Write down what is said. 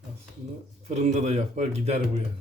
Aslında fırında da yapar gider bu yani.